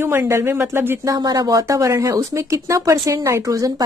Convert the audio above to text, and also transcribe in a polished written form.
वायुमंडल में, मतलब जितना हमारा वातावरण है उसमें कितना परसेंट नाइट्रोजन।